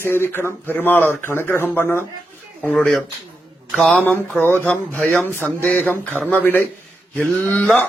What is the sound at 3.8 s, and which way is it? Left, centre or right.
Speech, left.